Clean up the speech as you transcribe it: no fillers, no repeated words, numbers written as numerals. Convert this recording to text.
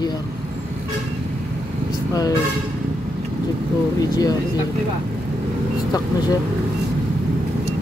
EGR. Fire injector, EGR. Stock na siya.